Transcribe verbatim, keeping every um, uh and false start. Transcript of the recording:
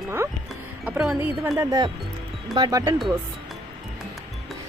அப்புறம் வந்து இது வந்து அந்த பட்டன் ரோஸ்.